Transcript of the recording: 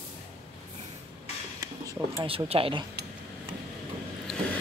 Số phay số chạy đây.